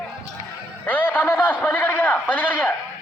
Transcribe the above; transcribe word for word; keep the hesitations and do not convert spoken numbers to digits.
ए थांबा, बस, पलीकडे घ्या, पलीकडे घ्या.